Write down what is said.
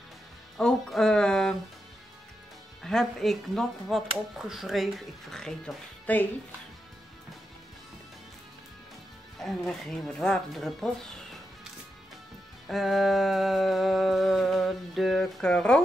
Ook heb ik nog wat opgeschreven. Ik vergeet dat steeds. En we geven wat waterdruppels. De corona.